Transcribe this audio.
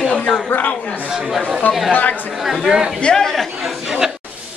Your rounds of boxing. Yeah.